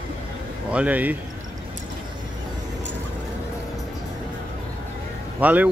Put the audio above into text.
Olha aí. Valeu!